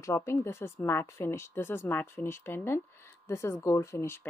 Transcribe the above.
Dropping. This is matte finish. This is matte finish pendant. This is gold finish pendant.